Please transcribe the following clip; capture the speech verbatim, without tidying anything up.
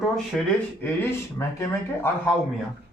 Ceres, এরিস, ম্যাকেমেকে আর হাউমিয়া।